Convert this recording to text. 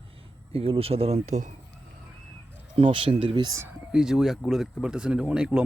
এগুলো সাধারণত নরসিংদীর বীজ। এই যে ওই আখগুলো দেখতে পারতেছেন, এটা অনেক লম্বা।